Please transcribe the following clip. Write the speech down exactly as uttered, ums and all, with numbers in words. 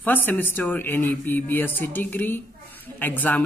First semester N E P B S c degree exam.